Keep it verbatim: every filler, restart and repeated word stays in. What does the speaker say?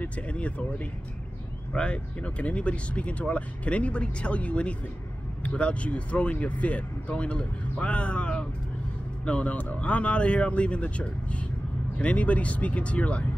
To any authority, right? You know, can anybody speak into our life? Can anybody tell you anything without you throwing a fit and throwing a lip? Wow. No, no, no. I'm out of here. I'm leaving the church. Can anybody speak into your life?